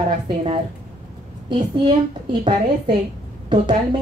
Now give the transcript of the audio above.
Para cenar. Y parece totalmente.